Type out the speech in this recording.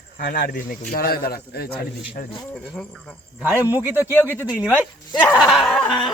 হ্যাঁ, না আর দিস না। দাঁড়া দাঁড়া, এই ছাড়ি দি, ছাড়ি দি। ঘাড়ে মুখি তো কেউ কিছু দিইনি ভাই।